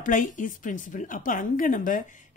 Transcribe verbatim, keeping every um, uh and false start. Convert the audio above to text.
Apply his principle. அப்போ அங்கே நம்ம.